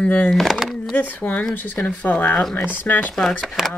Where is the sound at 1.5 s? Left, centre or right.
Left.